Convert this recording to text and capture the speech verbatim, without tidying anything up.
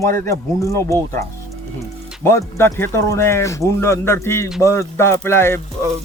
અમારે ત્યાં ભૂંડનો બહુ ત્રાસ. બધા ખેતરોને ભૂંડ અંદરથી બધા પેલા એ, અ,